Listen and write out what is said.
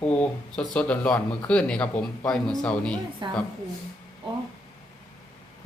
ปูสดๆร้อนๆมื้อคืนนี่ครับผมปล่อยมื้อเช้านี้ สาม ครับ คู่โอ้